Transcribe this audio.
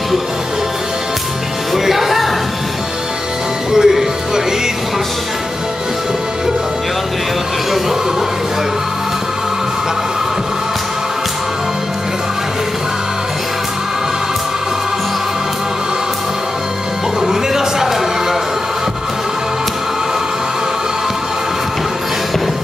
おいおい、いいとこ投げるね。嫌がってる嫌がってる。もっともっと怖い。もっと胸の下あたり投げられる。